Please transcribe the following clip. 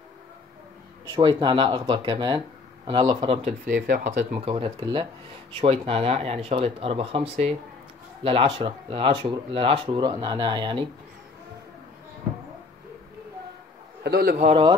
شوية نعناع أخضر كمان. أنا هلا فرمت الفليفلة وحطيت المكونات كلها. شوية نعناع، يعني شغلة 4 5 للعشرة وراء نعناع يعني. هدول البهارات.